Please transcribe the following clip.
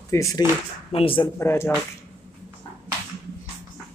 तीसरी मंजिल पर है जाके।